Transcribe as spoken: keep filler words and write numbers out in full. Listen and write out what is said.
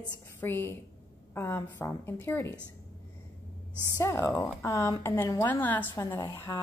It's free um, from impurities. So, um, and then one last one that I have.